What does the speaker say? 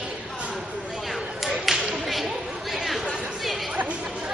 Lay down. Hey, lay down. Leave it.